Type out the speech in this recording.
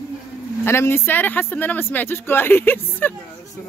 أنا من السعر حاسه ان أنا ما سمعتوش كويس.